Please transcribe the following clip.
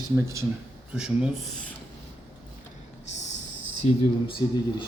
Değiştirmek için tuşumuz, CD-ROM, CD giriş.